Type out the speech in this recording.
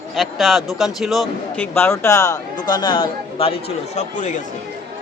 একটা দোকান ছিল, ঠিক 12টা দোকান আর বাড়ি ছিল, সব পুড়ে গেছে।